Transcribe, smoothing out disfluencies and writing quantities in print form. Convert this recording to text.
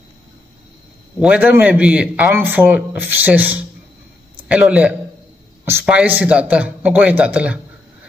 Whether may be armed forces, ahilou le spies hita ta, koi hita ta la.